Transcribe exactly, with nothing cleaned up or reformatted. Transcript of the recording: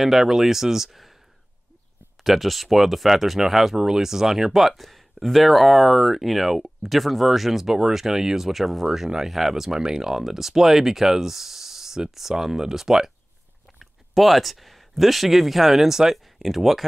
Bandai releases. That just spoiled the fact there's no Hasbro releases on here, but there are, you know, different versions, but we're just gonna use whichever version I have as my main on the display because it's on the display. But this should give you kind of an insight into what kind